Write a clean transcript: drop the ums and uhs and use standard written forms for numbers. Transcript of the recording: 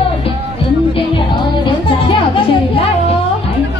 跳起来。